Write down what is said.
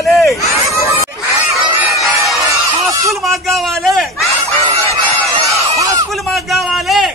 మా స్కూల్ మాకు కావాలి, మా స్కూల్ మాకు కావాలి.